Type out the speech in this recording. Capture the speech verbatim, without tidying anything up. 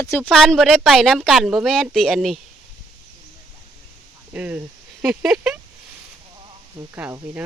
สุพรรณบ่ได้ไปน้ำกันบ่แม่นติอันนี้ เออ ของเก่าพี่น้อง.